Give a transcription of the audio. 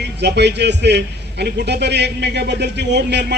जपायची असते आणि कुठंतरी एकमेकाबद्दल ती ओढ निर्माण.